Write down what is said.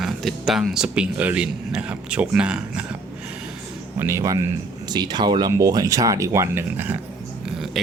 ติดตั้งสปริง Öhlins นะครับโช้คหน้านะครับ วันนี้วันสีเทาลัมโบแห่งชาติอีกวันหนึ่งนะฮะ